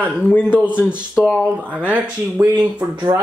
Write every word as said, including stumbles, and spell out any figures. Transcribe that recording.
Windows installed. I'm actually waiting for drive.